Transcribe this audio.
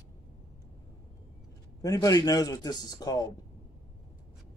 If anybody knows what this is called,